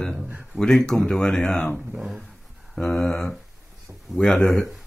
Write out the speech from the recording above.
We didn't come to any harm. No. We had a